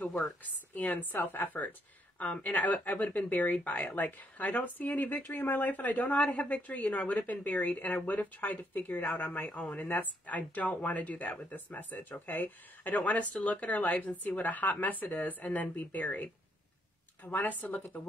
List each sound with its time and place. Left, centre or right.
0.7 s speech: left
1.1 s speech: left
3.5 s speech: left
3.9 s speech: left